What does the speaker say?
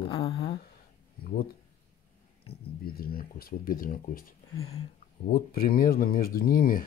Ага. И вот бедренная кость, вот бедренная кость. Угу. Вот примерно между ними.